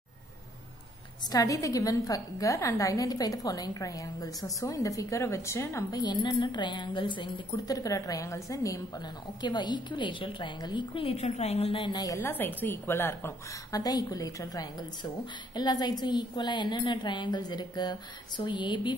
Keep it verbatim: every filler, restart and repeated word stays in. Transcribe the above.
Study the given figure and identify the following triangles. So இந்த ஃபிகரை வச்சு நம்ம என்னென்ன ட்ரையாங்கிள்ஸ், இந்த கொடுத்துருக்கிற ட்ரையாங்கிள்ஸை நேம் பண்ணணும். ஓகேவா? Equilateral triangle. Equilateral ட்ரையாங்கிள்னா என்ன? எல்லா சைட்ஸும் ஈக்குவலாக இருக்கணும், அதான் equilateral triangle. So எல்லா சைட்ஸும் ஈக்குவலாக என்னென்ன ட்ரையாங்கிள்ஸ் இருக்கு? So AB.